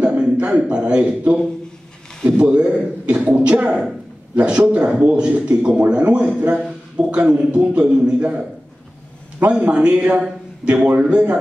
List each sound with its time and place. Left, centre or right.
0.2 s a man's voice: right